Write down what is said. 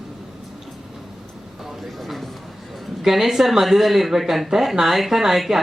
Ganesh sir ಮಧ್ಯದಲ್ಲಿ ಇರ್ಬೇಕಂತೆ, ನಾಯಕ ನಾಯಕಿ.